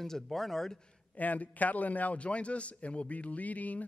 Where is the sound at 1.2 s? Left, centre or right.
Left.